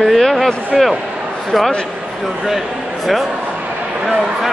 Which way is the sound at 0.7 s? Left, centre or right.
Centre.